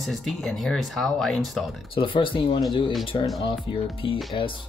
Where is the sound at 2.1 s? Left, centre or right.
Left.